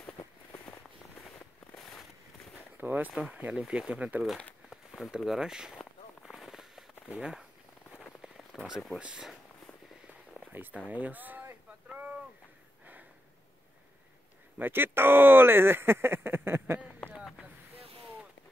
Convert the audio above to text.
Todo esto ya limpié aquí frente al garage. Y ya. Entonces pues ahí están ellos. Mechito les.